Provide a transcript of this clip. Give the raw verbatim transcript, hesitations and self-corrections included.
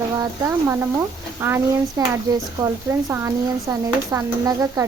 తర్వాత మనము ఆనియన్స్ని యాడ్ చేసుకోవాలి ఫ్రెండ్స్. ఆనియన్స్ అనేది సన్నగా కట్.